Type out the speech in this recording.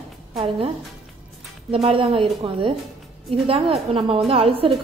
பாருங்கள், இந்த மாதிரி தாங்க இருக்கும் அது. இதுதாங்க நம்ம வந்து அல்சருக்கு.